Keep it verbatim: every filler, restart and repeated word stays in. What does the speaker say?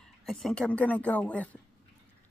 I think I'm gonna go with